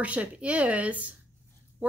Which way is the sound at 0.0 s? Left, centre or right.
Right.